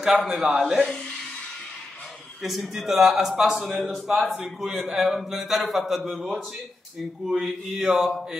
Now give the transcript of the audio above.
Carnevale, che si intitola A spasso nello spazio, in cui è un planetario fatto a due voci, in cui io e